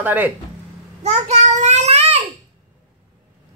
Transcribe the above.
Tay lên. Giơ cao tay lên.